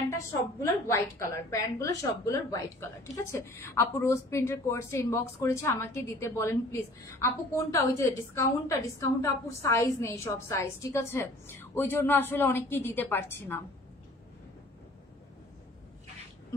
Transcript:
প্যান্টটা সবগুলোর white colour, প্যান্টগুলো সবগুলোর হোয়াইট কালার, ঠিক আছে? আপু রোজ প্রিন্টের কোর্সে ইনবক্স করেছে, আমাকে দিতে বলেন প্লিজ। আপু কোনটা? ওই যে ডিসকাউন্টটা আপু সাইজ নেই, সব সাইজ, ঠিক আছে? ওই জন্য আসলে অনেককেই দিতে পারছি না।